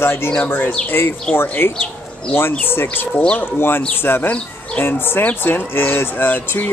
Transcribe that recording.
ID number is A4816417, and Samson is a 2-year.